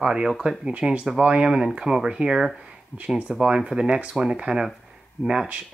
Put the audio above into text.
Audio clip, you can change the volume and then come over here and change the volume for the next one to kind of match.